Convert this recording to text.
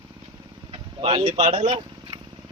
बालदी पाडायला.